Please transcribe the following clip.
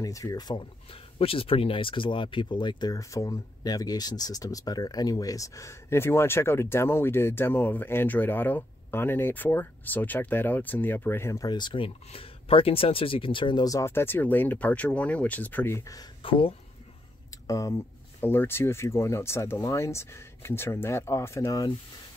Through your phone, which is pretty nice because a lot of people like their phone navigation systems better anyways. And if you want to check out a demo, we did a demo of Android Auto on an 8.4, so check that out. It's in the upper right hand part of the screen. Parking sensors, you can turn those off. That's your lane departure warning, which is pretty cool. Alerts you if you're going outside the lines. You can turn that off and on.